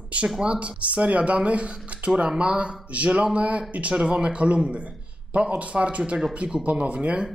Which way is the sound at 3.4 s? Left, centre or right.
Right.